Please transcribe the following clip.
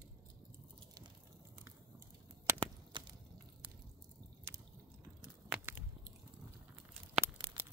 (no speech)